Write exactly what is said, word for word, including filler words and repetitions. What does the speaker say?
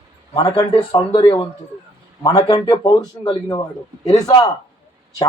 మనకంటే సౌందర్యవంతుడు, మనకంటే పౌరుషం కలిగిన వాడు. ఎలిసా.